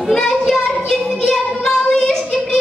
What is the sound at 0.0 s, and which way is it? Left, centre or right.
Music, centre.